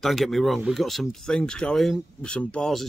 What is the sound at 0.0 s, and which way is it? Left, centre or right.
Speech, centre.